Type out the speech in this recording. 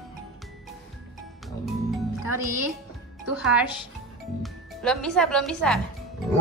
Sorry, too harsh. Belum bisa, belum bisa.